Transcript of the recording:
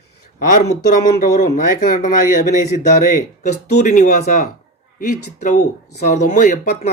R Muthuraman ರವರು ನಾಯಕ ನಟನಾಗಿ ಅಭಿನಯಿಸಿದ್ದಾರೆ. ಕಸ್ತೂರಿ ನಿವಾಸ ಈ ಚಿತ್ರವು 1974.